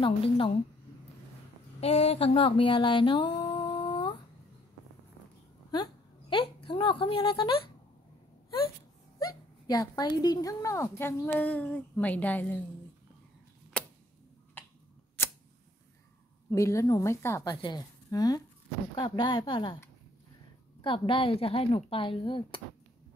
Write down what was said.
หนองดึงหนอง เอ๊ะข้างนอกมีอะไรเนาะ ฮะเอ๊ะข้างนอกเขามีอะไรกันนะ ฮะ อยากไปดินข้างนอกจังเลยไม่ได้เลย บินแล้วหนูไม่กลับอ่ะเจ๊ฮะหนูกลับได้ป่ะล่ะ กลับได้จะให้หนูไปเลย